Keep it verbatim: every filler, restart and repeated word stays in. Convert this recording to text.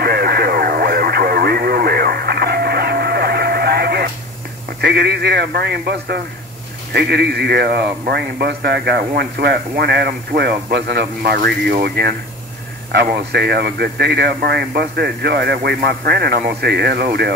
Bad self, whatever twelve, reading your mail. Well, take it easy there, Brain Buster. Take it easy there, uh, Brain Buster. I got one, tw- one Adam twelve buzzing up in my radio again. I want to say have a good day there, Brain Buster. Enjoy that way, my friend. And I'm going to say hello there.